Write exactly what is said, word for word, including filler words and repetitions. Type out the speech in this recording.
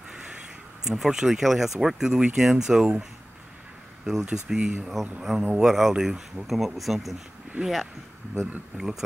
Unfortunately, Kelly has to work through the weekend, so it'll just be, I don't know what I'll do. We'll come up with something. Yeah. But it looks